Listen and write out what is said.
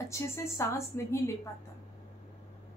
अच्छे से सांस नहीं ले पाता।